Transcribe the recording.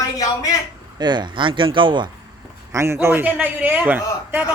เดียวแม่ เออ หางเครื่องเก่าบ่ หางเครื่องเก่า กูก็เต้นได้อยู่เด้ ควร แต่ต้